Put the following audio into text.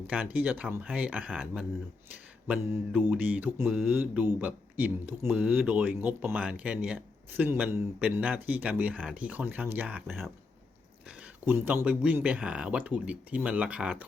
การที่จะทำให้อาหารมันดูดีทุกมื้อดูแบบอิ่มทุกมื้อโดยงบประมาณแค่นี้ซึ่งมันเป็นหน้าที่การบริหารที่ค่อนข้างยากนะครับ คุณต้องไปวิ่งไปหาวัตถุดิบที่มันราคา